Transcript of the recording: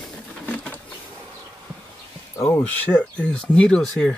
Oh shit, there's needles here.